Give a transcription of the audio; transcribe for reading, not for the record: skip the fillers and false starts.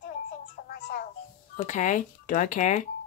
Okay, do I care?